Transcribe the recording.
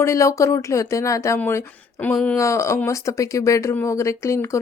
थोडी लवकर उठले होते ना, त्यामुळे मग मस्तपैकी बेडरूम वगैरे क्लीन करून.